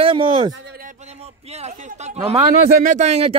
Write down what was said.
Vemos. Nomás no se metan en el